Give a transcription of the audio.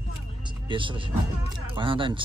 别吃了，行吧？晚上带你吃。